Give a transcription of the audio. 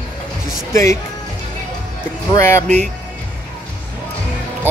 The steak, the crab meat.